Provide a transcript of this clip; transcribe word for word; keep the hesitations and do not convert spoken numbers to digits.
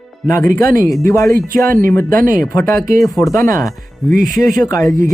नागरिकांनी दिवाळीच्या निमित्ताने फटाके फोडताना विशेष काळजी.